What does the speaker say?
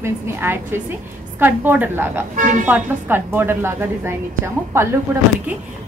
ని యాడ్ చేసి skirt border లాగా, ఫ్రిల్ పార్ట్ లో స్కర్ట్ బార్డర్ లాగా డిజైన్ ఇచ్చాము. పళ్ళు కూడా మనకి.